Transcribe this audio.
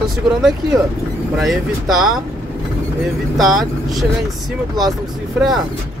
Tô segurando aqui, ó, pra evitar de chegar em cima do lastro, não conseguir frear.